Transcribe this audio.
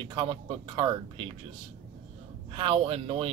Comic book card pages. How annoying.